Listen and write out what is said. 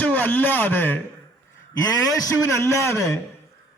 അല്ലാതെ, യേശുവിനല്ലാതെ.